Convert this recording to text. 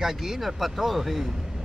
Gallinas, para todos. Sí.